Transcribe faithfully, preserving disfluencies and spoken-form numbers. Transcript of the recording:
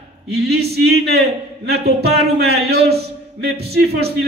Η λύση είναι να το πάρουμε αλλιώς, με ψήφο στη